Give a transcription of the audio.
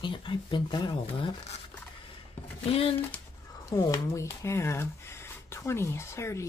And I bent that all up. And home we have 20, 30,